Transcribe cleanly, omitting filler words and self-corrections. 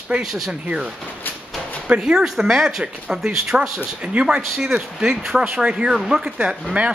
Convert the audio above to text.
Spaces in here. But here's the magic of these trusses, and you might see this big truss right here. Look at that massive.